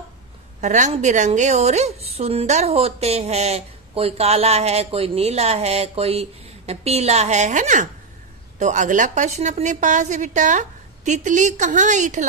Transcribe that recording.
रंग बिरंगे और सुंदर होते हैं। कोई काला है, कोई नीला है, कोई पीला है, है ना। तो अगला प्रश्न अपने पास है बेटा, तितली कहाँ।